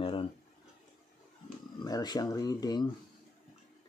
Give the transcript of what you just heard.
Meron siyang reading.